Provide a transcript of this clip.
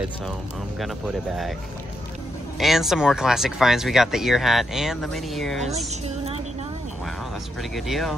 So I'm gonna put it back. And some more classic finds. We got the ear hat and the mini ears. Only $2.99. Wow, that's a pretty good deal.